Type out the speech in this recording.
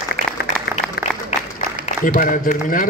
Y para terminar,